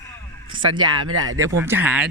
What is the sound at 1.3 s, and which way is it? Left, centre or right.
Speech, centre.